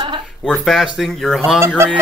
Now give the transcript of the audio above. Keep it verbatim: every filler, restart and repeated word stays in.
We're fasting. You're hungry.